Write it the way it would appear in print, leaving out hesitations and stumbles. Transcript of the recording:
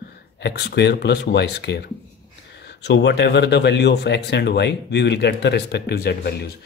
X square plus y square. So whatever the value of x and y, we will get the respective z values.